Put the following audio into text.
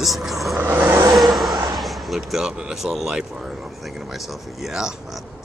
Looked up and I saw the light bar, and I'm thinking to myself, yeah, that